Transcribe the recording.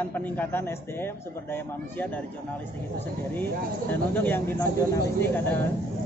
Peningkatan SDM, sumber daya manusia dari jurnalistik itu sendiri, dan untuk yang di non jurnalistik ada.